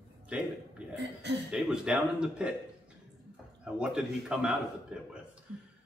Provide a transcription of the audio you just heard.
David, yeah. David was down in the pit. And what did he come out of the pit with?